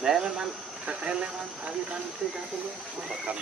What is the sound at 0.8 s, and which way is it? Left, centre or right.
Speech, right.